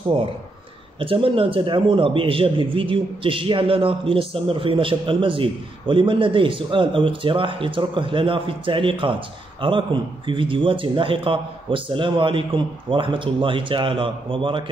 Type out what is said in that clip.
سبور. أتمنى أن تدعمونا بإعجاب للفيديو تشجيعا لنا لنستمر في نشر المزيد، ولمن لديه سؤال أو اقتراح يتركه لنا في التعليقات. أراكم في فيديوهات لاحقة، والسلام عليكم ورحمة الله تعالى وبركاته.